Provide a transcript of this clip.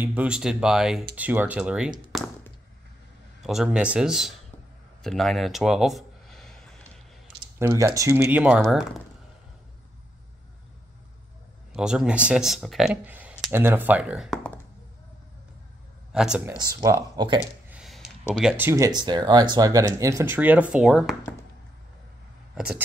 Boosted by 2 artillery. Those are misses. The 9 and a 12. Then we've got 2 medium armor. Those are misses, okay? And then a fighter. That's a miss. Wow, okay. Well, we got 2 hits there. All right, so I've got an infantry at a 4. That's a